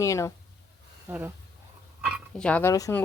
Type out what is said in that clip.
নিয়ে নাও, ধরো। এই যে আদা রসুন।